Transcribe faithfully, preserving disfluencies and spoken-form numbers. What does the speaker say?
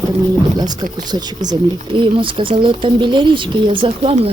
Мені, будь ласка, кусочок землі. І йому сказали, от там біля річки є захламлена.